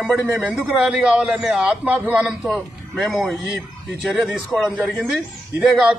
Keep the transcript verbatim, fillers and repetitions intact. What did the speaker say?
వెంబడి మేము ఎందుకు ర్యాలీ కావాలనే ఆత్మాభిమానంతో మేము ఈ ఈ చర్య తీసుకోవడం జరిగింది. ఇదే కాకుండా.